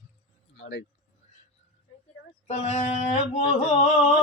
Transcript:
તમે બોલો.